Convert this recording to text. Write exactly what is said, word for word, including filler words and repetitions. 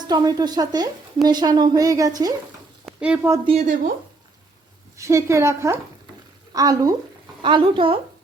টমেটোর সাথে মেশানো হয়ে গেছে। এরপর দিয়ে দেব সেঁকে রাখা আলু। আলুটাও।